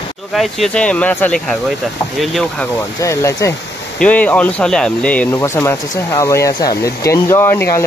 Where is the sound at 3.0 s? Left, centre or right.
Centre.